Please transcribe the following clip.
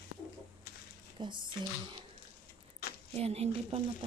Kasi, yan, hindi pa.